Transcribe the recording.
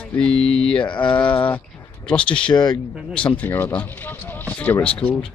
The Gloucestershire something or other. I forget what it's called.